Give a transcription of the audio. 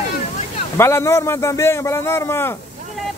Va la Norma también, va la Norma.